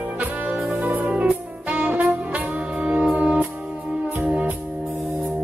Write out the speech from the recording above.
(no speech)